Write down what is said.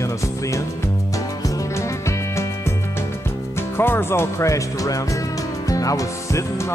In a spin. Cars all crashed around me, and I was sitting.